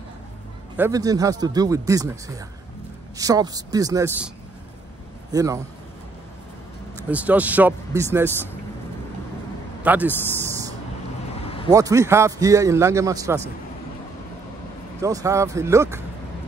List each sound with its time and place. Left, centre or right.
0.7 s a man's voice: centre
5.3 s a man's voice: centre
7.1 s speech: centre
9.8 s speech: centre
11.4 s a sound: centre
11.7 s a man's voice: centre
15.0 s a man's voice: centre